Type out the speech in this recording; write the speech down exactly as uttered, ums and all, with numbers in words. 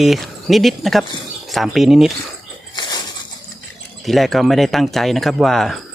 นิดๆนะครับสามปีนิดๆทีแรกก็ไม่ได้ตั้งใจนะครับว่า